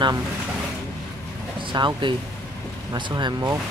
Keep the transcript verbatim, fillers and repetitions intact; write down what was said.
Năm sáu kỳ. Mã số hai mươi mốt.